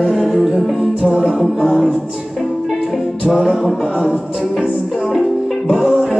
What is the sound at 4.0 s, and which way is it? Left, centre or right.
Music, right.